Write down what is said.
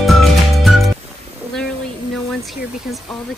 Literally no one's here because all the